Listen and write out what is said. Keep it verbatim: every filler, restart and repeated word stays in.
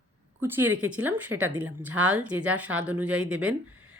কুচিয়ে রেখেছিলাম সেটা দিলাম। ঝাল যে যার স্বাদ অনুযায়ী দেবেন।